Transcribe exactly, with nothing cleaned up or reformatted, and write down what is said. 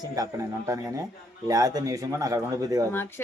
ఇంకా అక్కడ నేను ఉంటాను. కానీ లేకపోతే నిమిషం కూడా నాకు అక్కడ ఉండబుద్ధి కాదు.